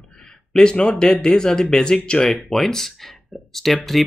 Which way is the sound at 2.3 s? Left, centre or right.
Centre.